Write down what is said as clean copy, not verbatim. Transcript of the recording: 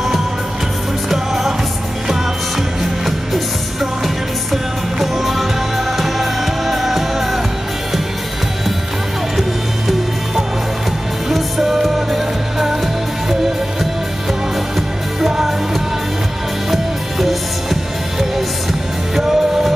Different star, wild chick, strong and. Listening and blind. This is your.